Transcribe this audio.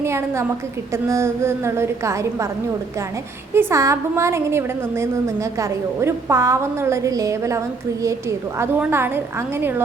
എങ്ങനെയാണ് നമുക്ക് കിട്ടുന്നത് എന്നുള്ളൊരു കാര്യം പറഞ്ഞു കൊടുക്കുകയാണ്. ഈ സാബുമോൻ എങ്ങനെ ഇവിടെ നിന്നതെന്ന് നിങ്ങൾക്കറിയോ? ഒരു പാവം എന്നുള്ളൊരു ലേബൽ അവൻ ക്രിയേറ്റ് ചെയ്തു. അതുകൊണ്ടാണ് അങ്ങനെയുള്ള.